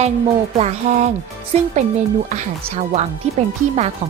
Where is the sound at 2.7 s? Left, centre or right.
Right.